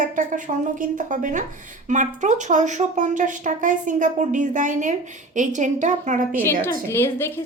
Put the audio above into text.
টাকা স্বর্ণ কিনতে হবে না, মাত্র 650 টাকায় সিঙ্গাপুর ডিজাইনের এই চেনটা আপনারা পেয়ে যাচ্ছেন। গ্লেজ দেখে।